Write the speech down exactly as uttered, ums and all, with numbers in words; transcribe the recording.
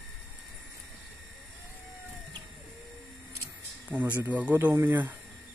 Он уже два года у меня.